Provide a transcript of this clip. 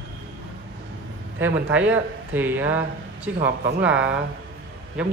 Theo mình thấy á, thì chiếc hộp vẫn là giống.